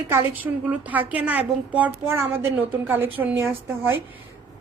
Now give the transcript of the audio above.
কালেকশনগুলো থাকে না এবং পরপর আমাদের নতুন কালেকশন নিয়ে আসতে হয়।